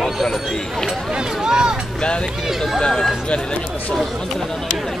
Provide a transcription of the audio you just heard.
Contra los Tigres. Cada vez que le tocaba jugar el año pasado contra la 99.